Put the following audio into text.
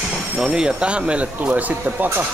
No niin, ja tähän meille tulee sitten.